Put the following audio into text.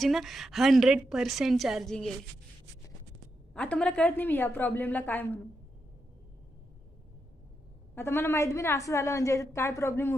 ना 100% चार्जिंग आहे. आता मला कळत नाही मी या प्रॉब्लेमला काय म्हणू. आता मला माहीत बी नाही असं झालं म्हणजे याच्यात काय प्रॉब्लेम.